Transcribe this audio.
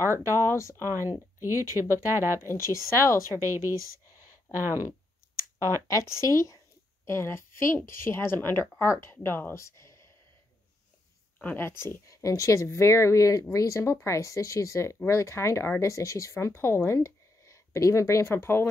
Art Dolls on YouTube. Look that up. And she sells her babies on Etsy. And I think she has them under Art Dolls on Etsy. And she has very reasonable prices. She's a really kind artist, and she's from Poland. But even being from Poland,